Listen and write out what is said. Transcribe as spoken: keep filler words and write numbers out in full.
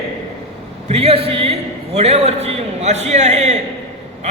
प्रियसी घोड्यावरची माशी आहे.